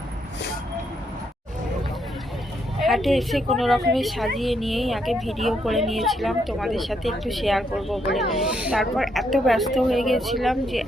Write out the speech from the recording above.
হাটে এসে কোনো রকমে সাজিয়ে নিয়েই আগে ভিডিও করে নিয়েছিলাম, তোমাদের সাথে একটু শেয়ার করব বলে। তারপর এত ব্যস্ত হয়ে গেছিলাম যে।